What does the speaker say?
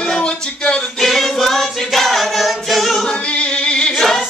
What you gotta do. Here's what you gotta do. Believe. Trust.